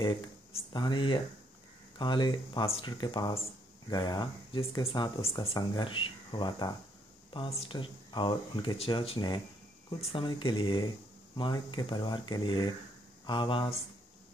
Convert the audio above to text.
एक स्थानीय काले पास्टर के पास गया जिसके साथ उसका संघर्ष हुआ था। पास्टर और उनके चर्च ने कुछ समय के लिए माइक के परिवार के लिए आवास।